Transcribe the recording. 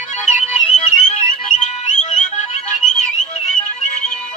(no speech)